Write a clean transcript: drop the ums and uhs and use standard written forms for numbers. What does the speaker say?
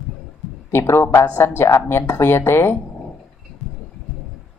ពីព្រោះបើសិនជាអត់មានទ្វារទេ។